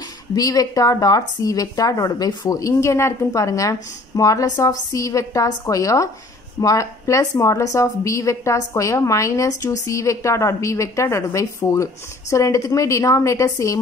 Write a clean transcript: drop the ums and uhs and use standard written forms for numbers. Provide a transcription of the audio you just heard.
B vector dot C vector divide by 4. இங்கே என்ன இருக்குன்னு பாருங்க. Modulus of C vector square plus modulus of B vector square minus 2 C vector dot B vector divide by 4. So ரெண்டுத்துக்குமே denominator same.